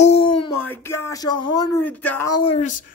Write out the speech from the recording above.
Oh my gosh, $100!